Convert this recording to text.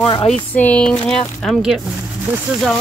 More icing. Yep, I'm getting, this is all.